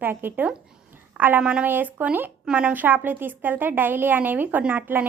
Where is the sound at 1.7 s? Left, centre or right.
Right.